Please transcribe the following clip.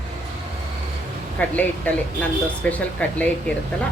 ಕಡಲೆ ಹಿಟ್ಟಲ್ಲಿ ನಂದು ಸ್ಪೆಷಲ್ ಕಡಲೆ ಹಿಟ್ಟಿರುತ್ತಲ್ಲ.